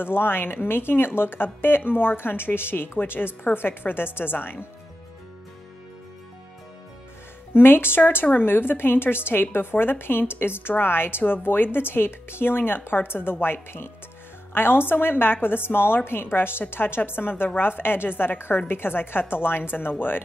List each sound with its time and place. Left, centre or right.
0.0 s speech: left
7.5 s speech: left